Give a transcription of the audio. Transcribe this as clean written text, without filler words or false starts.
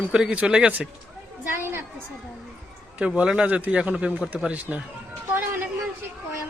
প্রেম করে কি চলে গেছে? জানি না তো সেটা আমি। কেউ বলে না যে তুই এখনো প্রেম করতে পারিস না? পরে অনেক মানুষই কয়।